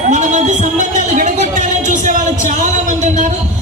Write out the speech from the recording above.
మన మధ్య సంబంధాలు విడగొట్టాలని చూసే వాళ్ళు చాలా మంది ఉన్నారు.